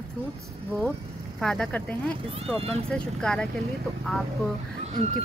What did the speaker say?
Fruits वो फ़ायदा करते हैं इस प्रॉब्लम से छुटकारा के लिए। तो आप इनकी।